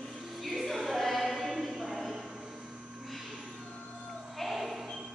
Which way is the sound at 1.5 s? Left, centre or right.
Centre.